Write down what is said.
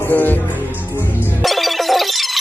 Good.